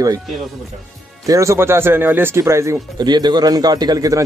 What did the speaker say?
भाई 1350। 1350 रहने वाली है इसकी प्राइसिंग। और ये देखो रन का आर्टिकल कितना।